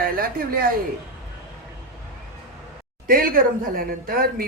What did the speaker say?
ठेवले आहे. तेल गरम झाल्यानंतर मी